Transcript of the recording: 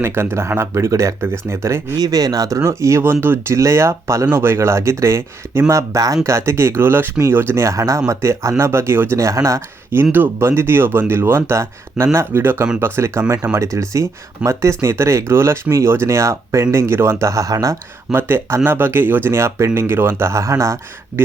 ಕಂತಿನ ಹಣ ಬಿಡುಗಡೆ ಆಗ್ತದೆ ಸ್ನೇಹಿತರೆ. ನೀವೇನಾದ್ರೂ ಈ ಒಂದು ಜಿಲ್ಲೆಯ ಫಲಾನುಭವಿಗಳಾಗಿದ್ದರೆ ನಿಮ್ಮ ಬ್ಯಾಂಕ್ ಖಾತೆಗೆ ಗೃಹಲಕ್ಷ್ಮಿ ಯೋಜನೆಯ ಹಣ ಮತ್ತು ಅನ್ನಭಾಗ್ಯ ಯೋಜನೆಯ ಹಣ ಇಂದು ಬಂದಿದೆಯೋ ಬಂದಿಲ್ವೋ ಅಂತ ನನ್ನ ವಿಡಿಯೋ ಕಮೆಂಟ್ ಬಾಕ್ಸಲ್ಲಿ ಕಮೆಂಟ್ ಮಾಡಿ ತಿಳಿಸಿ. ಮತ್ತು ಸ್ನೇಹಿತರೆ, ಗೃಹಲಕ್ಷ್ಮಿ ಯೋಜನೆಯ ಪೆಂಡಿಂಗ್ ಇರುವಂತಹ ಹಣ ಮತ್ತು ಅನ್ನಭಾಗ್ಯ ಯೋಜನೆಯ ಪೆಂಡಿಂಗ್ ಇರುವಂತಹ ಹಣ.